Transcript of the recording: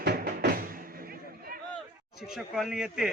शिक्षक कॉलनी येथे.